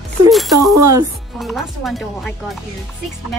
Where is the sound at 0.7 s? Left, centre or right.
Right.